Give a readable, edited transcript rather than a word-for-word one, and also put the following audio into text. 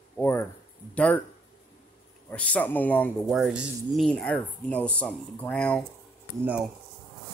Or dirt or something along the words. It just mean earth, you know, something, the ground, you know.